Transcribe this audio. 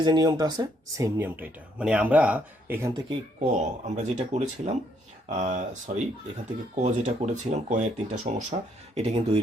যে নিয়মটা আছে সেম নিয়মটা এটা, মানে আমরা এখান থেকে ক আমরা যেটা করেছিলাম, সরি, এখান থেকে ক যেটা করেছিলাম, ক এর তিনটা সমস্যা, এটা কিন্তু।